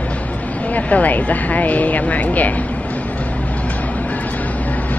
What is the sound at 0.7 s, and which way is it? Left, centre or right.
Speech, left.